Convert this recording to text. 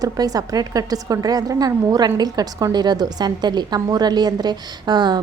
ರೂಪಾಯಿಗೆ ಸಪ್ರೇಟ್ ಕಟ್ಟಿಸ್ಕೊಂಡ್ರೆ, ಅಂದರೆ ನಾನು ಮೂರು ಅಂಗಡೀಲಿ ಕಟ್ಸ್ಕೊಂಡಿರೋದು ಸಂತೆಲಿ ನಮ್ಮೂರಲ್ಲಿ ಅಂದರೆ.